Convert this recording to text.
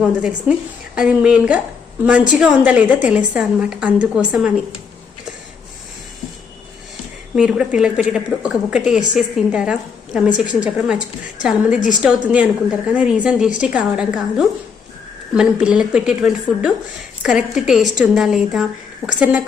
ఉందో తెలుస్తుంది. అది మెయిన్గా మంచిగా ఉందా లేదా తెలుస్తుంది అనమాట. అందుకోసం అని మీరు కూడా పిల్లలకు పెట్టేటప్పుడు ఒక బుక్క టేస్ట్ చేసి తింటారా? కమెంట్ సెక్షన్ చెప్పడం మర్చిపో. చాలామంది జిస్ట్ అవుతుంది అనుకుంటారు, కానీ రీజన్ దిష్టి కావడం కాదు. మనం పిల్లలకు పెట్టేటువంటి food correct taste ఉందా లేదా ఒకసారి నాకు.